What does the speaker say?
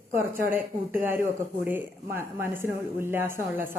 കുറച്ചുകൂടെ കൂട്ടുകാരും ഒക്കെ കൂടി മനസ്സിന് ഉല്ലാസമുള്ള.